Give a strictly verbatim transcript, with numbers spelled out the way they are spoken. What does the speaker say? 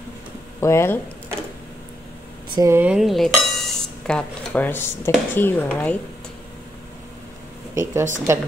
Well, then let's cut first the kiwi, right? Because the